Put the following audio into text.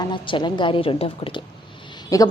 చలంగారి రెండవ కొడుకే. ఇక.